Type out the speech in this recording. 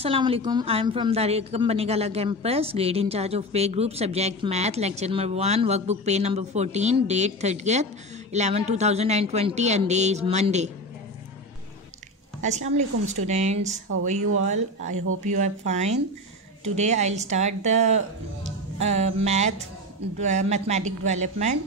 Assalamu alaikum. I am from Dar-e-Arqam Banigala campus, grade in charge of play group, subject math, lecture number 1, workbook page number 14, date 30th 11 2020 and day is Monday. Assalamu alaikum students, how are you all? I hope you are fine. Today I'll start the mathematic development.